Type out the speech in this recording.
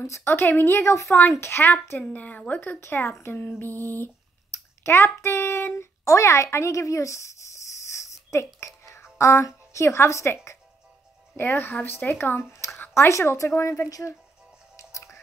Okay, we need to go find Captain now. Where could Captain be? Captain! Oh yeah, I need to give you a stick. Here, have a stick. There, have a stick. I should also go on an adventure.